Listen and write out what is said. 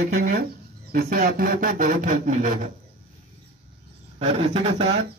देखेंगे, इससे आप लोग को बहुत हेल्प मिलेगा। और इसी के साथ।